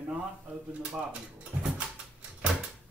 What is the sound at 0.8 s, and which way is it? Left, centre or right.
Speech, centre.